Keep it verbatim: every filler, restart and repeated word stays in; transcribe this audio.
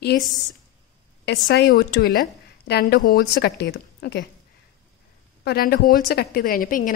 ഈ S I O ടുവിൽ രണ്ട് ഹോൾസ് കട്ട് ചെയ്തു. ഓക്കെ, അപ്പോൾ രണ്ട് ഹോൾസ് കട്ട് ചെയ്ത് കഴിഞ്ഞപ്പോൾ ഇങ്ങനെ.